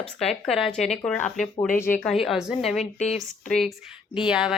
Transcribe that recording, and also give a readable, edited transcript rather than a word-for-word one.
Subscribe करा, जेणेकरून आपले पुढे जे काही अजून नवीन tips, tricks, DIY.